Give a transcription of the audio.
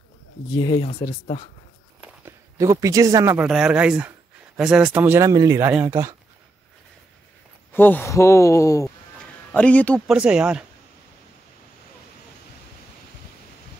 ये है यहाँ से रास्ता, देखो पीछे से जाना पड़ रहा है यार गाइस, ऐसा रास्ता मुझे ना मिल नहीं रहा है यहाँ का। हो, अरे ये तो ऊपर से यार।